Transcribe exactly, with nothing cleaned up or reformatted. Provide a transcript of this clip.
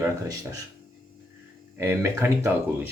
Arkadaşlar. E, mekanik dalga olacak.